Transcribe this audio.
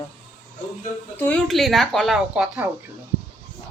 তুই উঠলি না, কলা কথা উঠলো।